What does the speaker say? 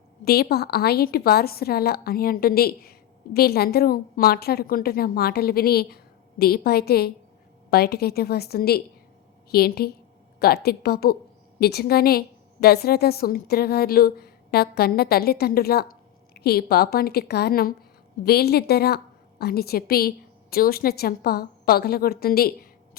దీప ఆ ఇంటి వారసురాలా అని అంటుంది. వీళ్ళందరూ మాట్లాడుకుంటున్న మాటలు విని దీప అయితే బయటకైతే వస్తుంది. ఏంటి కార్తీక్ బాబు, నిజంగానే దశరథ సుమిత్ర గారు నా కన్న తల్లిదండ్రులా? ఈ పాపానికి కారణం వీళ్ళిద్దరా అని చెప్పి జ్యోత్స్న చెంప పగలగొడుతుంది.